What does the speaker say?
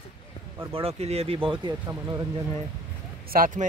और बड़ों के लिए भी बहुत ही अच्छा मनोरंजन है। साथ में।